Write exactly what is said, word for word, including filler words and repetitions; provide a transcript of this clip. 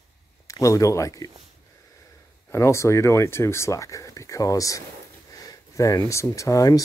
well, they don't like it. And also you don't want it too slack, because then sometimes